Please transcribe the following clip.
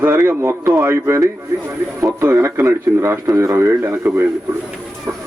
ఒక్కసారిగా మొత్తం ఆగిపోయి మొత్తం వెనక్కి నడిచింది రాష్ట్రం. 20 ఏళ్ళు వెనక్కి పోయింది ఇప్పుడు.